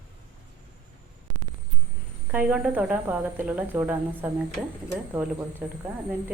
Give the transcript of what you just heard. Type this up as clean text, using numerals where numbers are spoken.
കൈകൊണ്ട് തൊടാൻ പാകത്തിലുള്ള ചൂടാകുന്ന സമയത്ത് ഇത് തോല് പൊളിച്ചെടുക്കുക. എന്നിട്ട്